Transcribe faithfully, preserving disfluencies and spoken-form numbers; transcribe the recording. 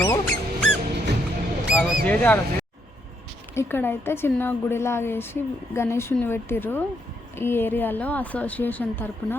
ఇక్కడైతే చిన్న గుడిలాగేసి గణేషుని పెట్టిర్రు ఈ ఏరియాలో అసోసియేషన్ తరపున.